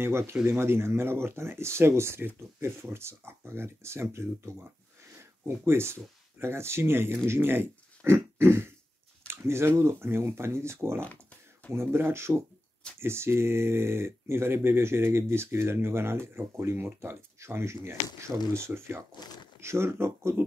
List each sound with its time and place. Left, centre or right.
0.0 s speech: right
19.1 s speech: left
19.6 s speech: right